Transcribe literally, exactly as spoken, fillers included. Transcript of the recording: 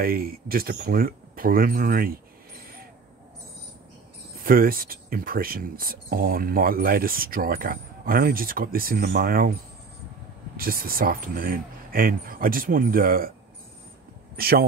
A just a preliminary first impressions on my latest Striker. I only just got this in the mail just this afternoon, and I just wanted to show.